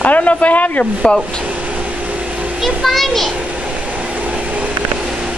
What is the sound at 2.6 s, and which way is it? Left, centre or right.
Speech, centre.